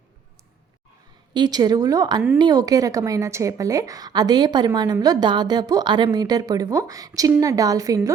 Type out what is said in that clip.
ఈ చెరువులో అన్నీ ఒకే రకమైన చేపలే, అదే పరిమాణంలో దాదాపు అర మీటర్ పొడవు చిన్న డాల్ఫిన్లు.